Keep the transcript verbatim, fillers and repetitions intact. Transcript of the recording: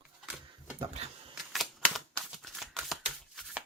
Dobra.